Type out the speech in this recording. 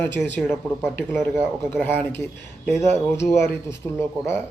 చేసేటప్పుడు పర్టికులర్గా ఒక గ్రహానికి లేదా రోజువారీ దుస్తుల్లో కూడా.